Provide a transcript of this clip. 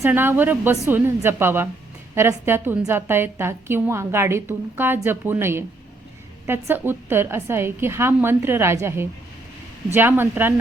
आसनावर बसून जपावा, रस्त्यातून जाता येता किंवा गाडीतून का जपू नये? त्याचं उत्तर असं आहे की हा मंत्रराज आहे. ज्या मंत्रांना